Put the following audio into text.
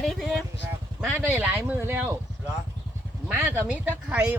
นี่พี่ มาได้หลายมือแล้ว เหรอ มาก็มีแตะไคร่